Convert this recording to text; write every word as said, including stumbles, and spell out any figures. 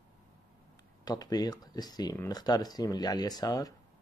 تطبيق الثيم. نختار الثيم اللي على اليسار.